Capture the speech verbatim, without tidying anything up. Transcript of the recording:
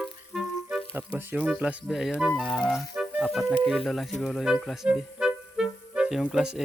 Tapos yung class B, ayan, mga apat na kilo lang siguro yung class B. So yung class A.